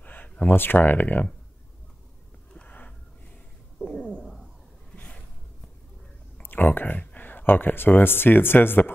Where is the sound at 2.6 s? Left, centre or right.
Left.